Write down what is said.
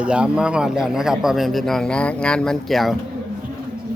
ยามมาฮอดแล้วนะครับพ่อแม่พี่น้องนะ งานมันแก้ว